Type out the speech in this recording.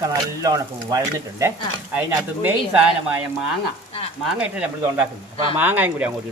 നല്ലോണം വഴന്നിട്ടുണ്ട്. അതിനകത്ത് മെയിൻ സാധനമായ മാങ്ങ ഇട്ട് നമ്മളിത് ഉണ്ടാക്കുന്നത്. അപ്പോൾ ആ മാങ്ങയും കൂടി അങ്ങോട്ട്.